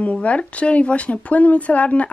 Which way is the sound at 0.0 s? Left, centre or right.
Left.